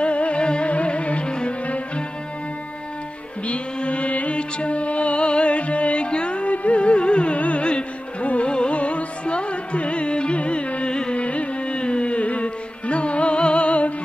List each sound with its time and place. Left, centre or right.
0.0 s music: left
3.4 s music: left
6.0 s carnatic music: left
7.3 s music: left
7.6 s music: left
11.1 s music: left